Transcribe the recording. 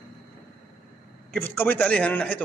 كيف تقويت عليه أنا نحيته.